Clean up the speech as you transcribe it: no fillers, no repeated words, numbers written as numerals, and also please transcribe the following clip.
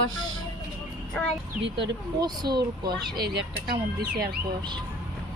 ভিতরে প্রচুর কষ, এই যে একটা কামড় দিছি আর কষ।